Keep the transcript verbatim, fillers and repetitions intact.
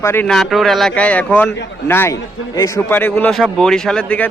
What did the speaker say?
সুপারি নাটোর এলাকায় এখন নাই। এই সুপারিগুলো সব বরিশালের দিকে।